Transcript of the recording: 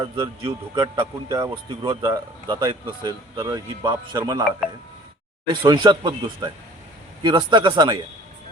जर जीव धोक्यात टाकून त्या वसतिगृहात जाता येत नसेल तर ही बाब शर्मनाक आहे आणि संशयास्पद गोष्ट आहे की रस्ता कसा नाही आहे.